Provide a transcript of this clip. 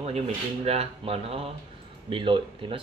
Mà như mình in ra mà nó bị lỗi thì nó.